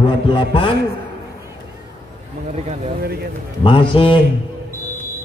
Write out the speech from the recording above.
28. Mengerikan ya. Masih.